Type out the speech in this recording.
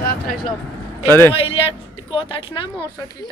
Lá atrás, lá. Cadê? Então ele ia cortar aqui na mão, só que ele